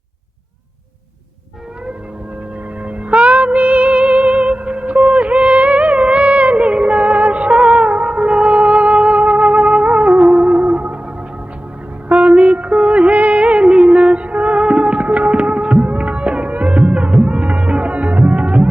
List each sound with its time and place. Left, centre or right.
2.8 s music: right
12.0 s music of bollywood: right